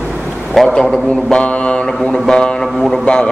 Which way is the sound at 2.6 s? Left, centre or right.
Centre.